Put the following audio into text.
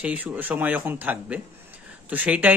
সেই সময় যখন থাকবে, তো সেই টাইম।